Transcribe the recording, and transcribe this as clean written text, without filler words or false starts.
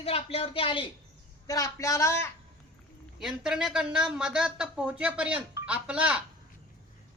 जर आपल्यावरती आली तर आपल्याला यंत्रणेकडनं मदत पोहोचेपर्यंत आपला.